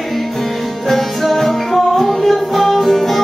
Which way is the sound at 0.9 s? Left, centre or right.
Centre.